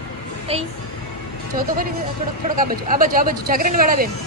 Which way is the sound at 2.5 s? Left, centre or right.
Centre.